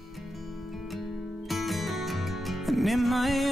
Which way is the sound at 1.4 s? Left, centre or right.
Centre.